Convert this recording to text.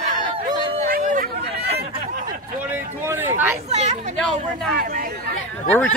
2020. I'm kidding. No, we're not. Where are we